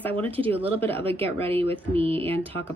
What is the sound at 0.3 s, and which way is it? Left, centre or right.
Speech, centre.